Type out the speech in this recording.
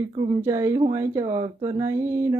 กลุ้มใจหวยจะออกตัวไหนเน